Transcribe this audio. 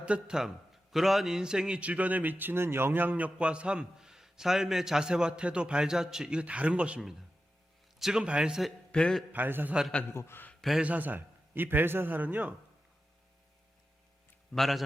따뜻함, 그러한 인생이 주변에 미치는 영향력과 삶, 삶의 자세와 태도, 발자취, 이거 다른 것입니다. 지금 발사살이 아니고 벨사살. 이 벨사살은요, 말하자면